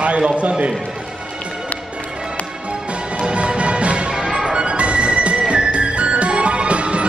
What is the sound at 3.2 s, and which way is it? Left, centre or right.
Music, right.